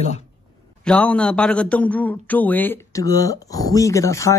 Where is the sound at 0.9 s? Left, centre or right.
Centre.